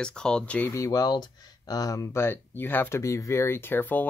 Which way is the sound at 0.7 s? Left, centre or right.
Left.